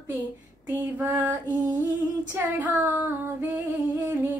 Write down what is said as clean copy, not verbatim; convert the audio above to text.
पे तिवई चढ़ावे।